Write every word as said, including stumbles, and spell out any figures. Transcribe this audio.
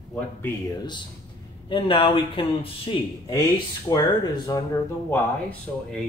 what b is. And now we can see a squared is under the y, so a